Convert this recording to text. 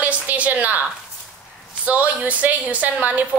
Station now. So you say you send money for